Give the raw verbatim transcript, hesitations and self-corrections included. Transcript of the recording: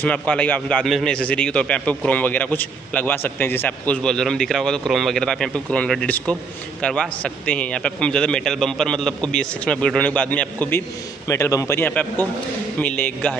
इसमें आपको हालांकि आप बाद में इसमें एसेसरी के तौर पे आपको क्रोम वगैरह कुछ लगवा सकते हैं, जैसे आपको उस बोलेरो में दिख रहा होगा तो क्रोम वगैरह तो आप यहाँ पे क्रोम लोडेड इसको करवा सकते हैं। यहाँ पे आपको ज़्यादा मेटल बम्पर, मतलब आपको B S six में अपग्रेड होने के बाद में आपको भी मेटल बम्पर यहाँ पे आपको मिलेगा।